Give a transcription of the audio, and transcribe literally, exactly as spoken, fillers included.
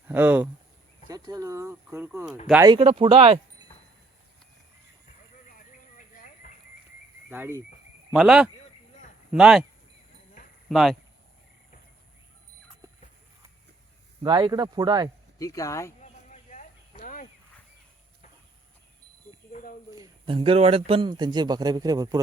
हो. चलो खडकोर. गाय इकडं पुढं आहे. गाडी. मला नाही नाही, गाय इकडं पुढं आहे. ठीक आहे. धनगरवाड्यात पण त्यांचे बकऱ्या बिकऱ्या भरपूर.